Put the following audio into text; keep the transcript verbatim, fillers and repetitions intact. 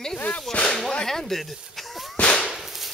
Me with shooting one-handed.